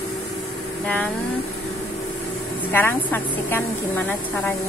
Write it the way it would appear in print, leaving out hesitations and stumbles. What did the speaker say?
Dan sekarang saksikan gimana caranya.